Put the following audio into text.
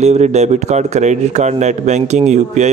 Delivery, debit card, credit card, net banking, UPI।